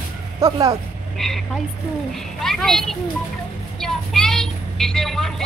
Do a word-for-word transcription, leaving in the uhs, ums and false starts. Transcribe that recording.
Talk loud. High school. High school. He said one.